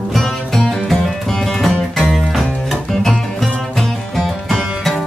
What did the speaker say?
(no speech)